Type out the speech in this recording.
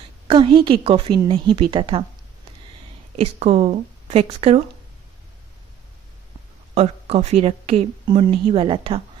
कहीं की कॉफ़ी नहीं पीता था। इसको फैक्स करो। और कॉफ़ी रख के मुड़ने ही वाला था।